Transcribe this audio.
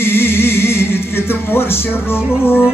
Cât mor și.